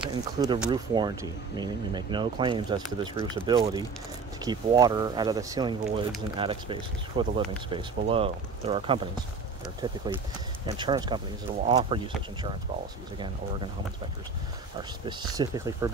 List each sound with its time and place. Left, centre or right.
0.1 s speech: centre
15.3 s speech: centre